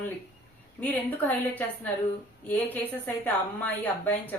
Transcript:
Only. మీరు ఎందుకు highlight చేస్తున్నారు? ఏ కేసెస్ అయితే అమ్మాయి అబ్బాయి అని.